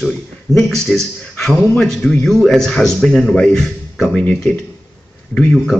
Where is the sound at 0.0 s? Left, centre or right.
Centre.